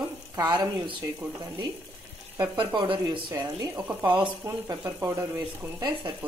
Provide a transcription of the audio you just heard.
కారం యూజ్ చేయకూడదండి, pepper powder use చేయాలి. ఒక పావు spoon pepper powder వేసుకుంటే సరిపోతుంది.